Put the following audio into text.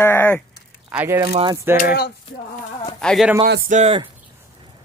I get a monster. I get a monster.